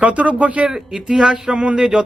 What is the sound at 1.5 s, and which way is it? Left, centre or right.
Speech, right.